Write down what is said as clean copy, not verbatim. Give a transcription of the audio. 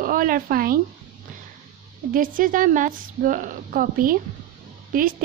All are fine. This is our maths copy. Please.